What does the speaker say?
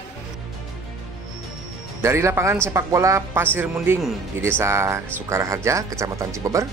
Dari lapangan sepak bola Pasir Munding di Desa Sukaraharja, Kecamatan Cibeber,